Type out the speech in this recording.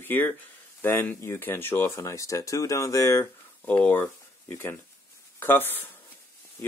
Here, then you can show off a nice tattoo down there, or you can cuff.